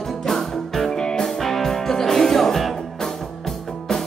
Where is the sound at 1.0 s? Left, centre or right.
Left.